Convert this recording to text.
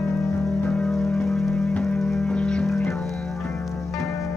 (no speech)